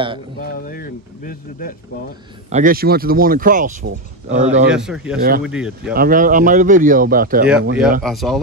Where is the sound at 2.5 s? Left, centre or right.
Right.